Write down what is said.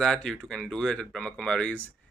That you can do it at Brahmakumaris.